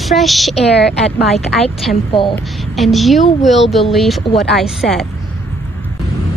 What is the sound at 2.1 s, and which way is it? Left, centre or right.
Speech, centre.